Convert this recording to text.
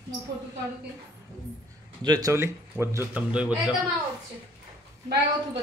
Photo काढू के? जो चवली, वज्जो तम दोई वज्जो। बाय।